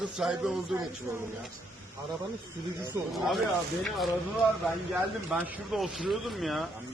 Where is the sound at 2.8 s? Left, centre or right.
Centre.